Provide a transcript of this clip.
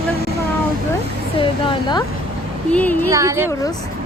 Aldık Sevda'yla. Yiye yiye gidiyoruz.